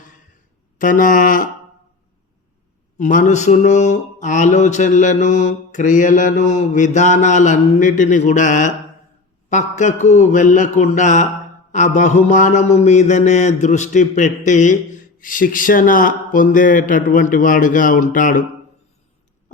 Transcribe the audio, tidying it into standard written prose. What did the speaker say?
తన మనసును, ఆలోచనలను, క్రియలను, విధానాలన్నిటినీ కూడా పక్కకు వెళ్ళకుండా ఆ బహుమానము మీదనే దృష్టి పెట్టి శిక్షణ పొందేటటువంటి వాడుగా ఉంటాడు.